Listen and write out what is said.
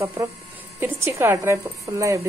அப்புறம் பிரித்து காட்டுறேன் ஃபுல்லாக எப்படி.